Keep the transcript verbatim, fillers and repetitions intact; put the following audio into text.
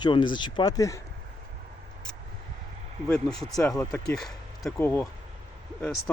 Нічого не зачіпати. Видно, що цегла таких, такого е,